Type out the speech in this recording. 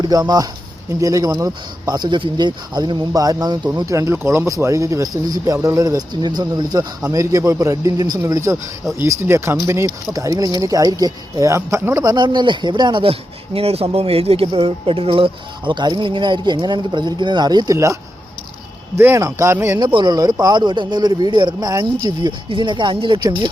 Gamma ഇന്ത്യയിലേക്ക് വന്നതും passage of ഇന്ത്യയും. അതിന് മുമ്പ് 1492-ൽ കൊളംബസ് വഴിതെറ്റി വെസ്റ്റ് ഇൻഡീസിൽ പോയി അവിടെയുള്ളവർ വെസ്റ്റ് ഇന്ത്യൻസ് എന്ന് വിളിച്ച്, അമേരിക്കയിൽ പോയപ്പോൾ റെഡ് ഇന്ത്യൻസ് എന്ന് വിളിച്ച്, east India company. അപ്പോൾ കാര്യങ്ങൾ ഇങ്ങനെയൊക്കെ ആയിരിക്കെ. നമ്മുടെ ഭരണഘടനയിൽ എവിടെയാണത് ഇങ്ങനെ ഒരു സംഭവം എഴുതി വയ്ക്കപ്പെട്ടിട്ടുള്ളത്? അപ്പോൾ കാര്യങ്ങൾ ഇങ്ങനെ ആയിരിക്കും. എങ്ങനെയാണ് ഇത് പ്രചരിക്കുന്നതെന്ന് അറിയത്തില്ല. വേണം, കാരണം എന്നെ പോലുള്ളവർ പാടുപെട്ട് എന്തെങ്കിലും ഒരു വീഡിയോ ഇറക്കുമ്പോൾ 5 വ്യൂ, ഇതിനൊക്കെ 5 ലക്ഷം വ്യൂ.